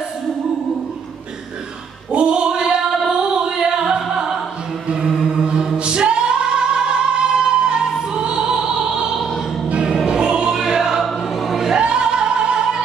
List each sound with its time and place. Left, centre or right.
2.1 s female singing: right
4.8 s chant: right
5.2 s mantra: centre
5.8 s music: right
8.1 s opera: centre
9.7 s choir: right
10.0 s music: right
10.5 s choir: centre
11.8 s music: right